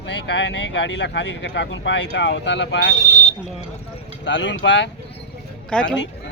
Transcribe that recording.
नाही, काय नाही, गाडीला खाली टाकून पाय, इथं अवताला पाय. चालून पाय. काय किंमत?